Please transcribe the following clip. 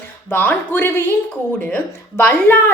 வான்குருவியின் கூடு.